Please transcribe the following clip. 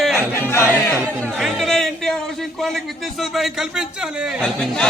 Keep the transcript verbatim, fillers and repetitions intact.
కల్పించాలి, కల్పించాలి. వెంటనే ఎన్టీఆర్ హౌసింగ్ కాలనీకి విద్యుత్ సదుపాయం కల్పించాలి. కల్పించాలి.